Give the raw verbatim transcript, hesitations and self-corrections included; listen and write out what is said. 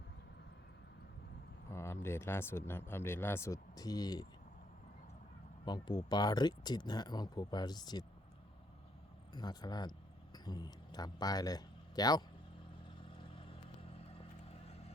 อัปเดตล่าสุดนะครับ อัปเดตล่าสุดที่ วังปู่ปาริจิตนะฮะวังปู่ปาริจิต นาคราช นี่ตามป้ายเลย แจ๋ว